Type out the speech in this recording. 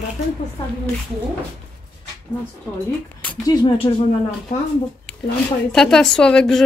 Ten postawimy tu na stolik. Gdzie jest moja czerwona lampa? Bo lampa jest... Tata Sławek.